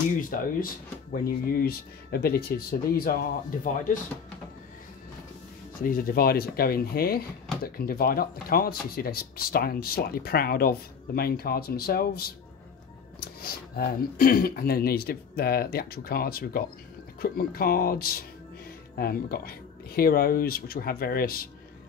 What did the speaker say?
Use those when you use abilities. So these are dividers. So these are dividers that go in here that can divide up the cards. You see they stand slightly proud of the main cards themselves. And then these the actual cards, we've got equipment cards, we've got heroes, which will have various